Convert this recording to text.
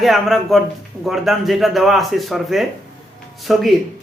আমরা গর্দান যেটা দেওয়া আছে সরফে সগীর।